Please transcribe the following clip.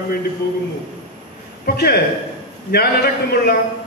വേണ്ടി പോകുന്നു. പക്ഷേ ഞാനടക്കമുള്ള